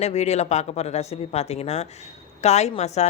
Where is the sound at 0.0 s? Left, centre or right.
Left.